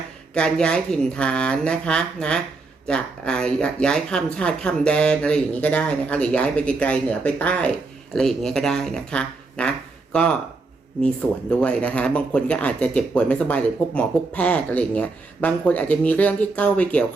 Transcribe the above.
การย้ายถิ่นฐานนะคะนะจะ ย้ายข้ามชาติข้ามแดนอะไรอย่างนี้ก็ได้นะคะ หรือย้ายไปไกลๆเหนือไปใต้อะไรอย่างเงี้ยก็ได้นะคะนะก็มีส่วนด้วยนะคะ บางคนก็อาจจะเจ็บป่วยไม่สบายหรือพบหมอพบแพทย์อะไรอย่างเงี้ย บางคนอาจจะมีเรื่องที่เข้าไปเกี่ยว